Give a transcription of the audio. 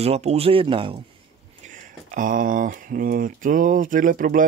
Pouze jedna, jo. A tyhle problémy.